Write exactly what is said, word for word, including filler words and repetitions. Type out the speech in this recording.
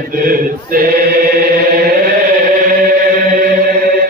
से।